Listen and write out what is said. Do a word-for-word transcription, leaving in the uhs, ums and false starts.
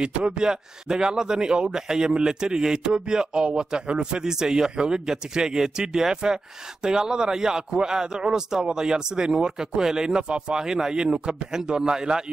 Etoobiya. Dagaaladani oo u dhexeeya milatariga Etoobiya oo wata xulufadiisa iyo xoogaga Tigreega ee T D F. Dagaaladan ayaa kuwa aada u culus, daawadayaal. Sidaynu warka ku helayno faahfaahin ayaynu ka bixin doonaa ilaa.